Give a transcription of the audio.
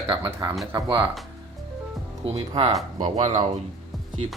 กลับมาถามนะครับว่า ภูมิภาคบอกว่าเราที่